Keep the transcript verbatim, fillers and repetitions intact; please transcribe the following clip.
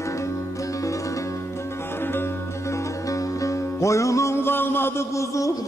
Koyunum kalmadı, kuzum.